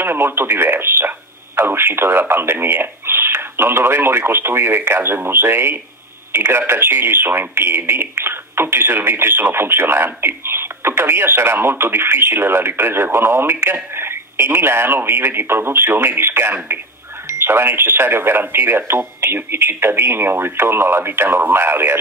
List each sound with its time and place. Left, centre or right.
0.0 s speech: right